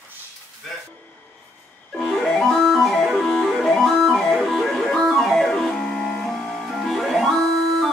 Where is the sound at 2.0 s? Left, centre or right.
Centre.